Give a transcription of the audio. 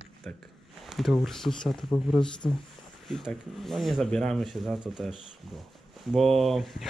Tak. Do Ursusa to po prostu. I tak, no nie zabieramy się za to też, bo.